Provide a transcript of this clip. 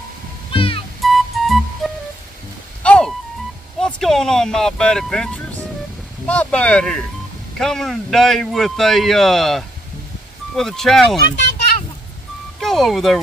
Oh, what's going on, My Bad Adventures? My Bad here, coming today with a challenge. Go over there.